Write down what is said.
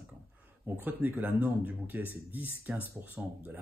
Donc retenez que la norme du bouquet, c'est 10-15% de la